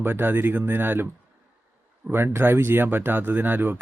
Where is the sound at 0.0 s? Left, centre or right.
Right.